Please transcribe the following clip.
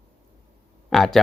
อาจจะ